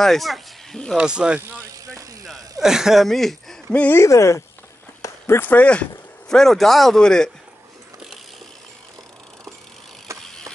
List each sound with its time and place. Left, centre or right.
0.0 s speech: centre
0.9 s speech: centre
1.9 s a sound: right
2.6 s speech: centre
3.9 s speech: left
5.2 s speech: left
5.5 s speech: left
6.2 s a man's voice: centre
10.2 s mechanisms: centre